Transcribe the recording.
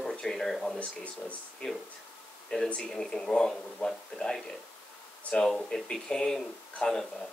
Perpetrator on this case was Hirut. They didn't see anything wrong with what the guy did. So it became kind of a